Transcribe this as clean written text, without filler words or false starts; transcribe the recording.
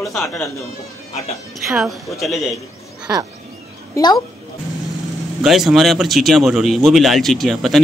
थोड़ा सा आटा डाल दे उनको, आटा। हाँ। वो चले जाएगी। हाँ। लो। गाइस हमारे यहाँ पर चींटियाँ बहुत हो रही है, वो भी लाल चींटियाँ, पता नहीं।